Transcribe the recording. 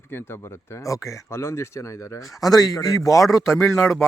ಅಂತ ಬರುತ್ತೆ. ಅಲ್ಲೊಂದಿಷ್ಟು ಜನ ಇದ್ದಾರೆ. ಅಂದರೆ ಈ ಬಾರ್ಡ್ರು ತಮಿಳ್ನಾಡು.